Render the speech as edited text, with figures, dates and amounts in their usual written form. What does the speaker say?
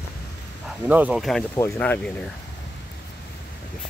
You know there's all kinds of poison ivy in here. I can